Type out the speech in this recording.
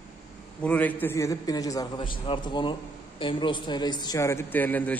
Bunu rektifiye edip bineceğiz arkadaşlar. Artık onu Emre Usta ile istişare edip değerlendireceğiz.